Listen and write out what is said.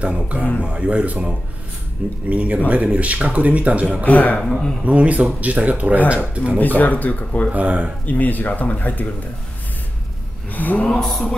たのか、まあ、いわゆるその人間の目で見る視覚で見たんじゃなく、脳みそ自体が捉えちゃってたのか、ビジュアルというかこう、イメージが頭に入ってくるみたいな。ものすごい。